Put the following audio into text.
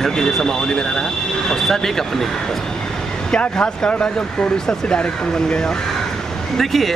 घर के जैसा माहौल ही मेरा रहा और सब एक अपने हैं। क्या खास कारण है जब प्रोड्यूसर से डायरेक्टर बन गए आप? देखिए,